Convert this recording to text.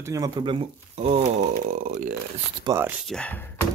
Tu nie ma problemu. O, jest, patrzcie.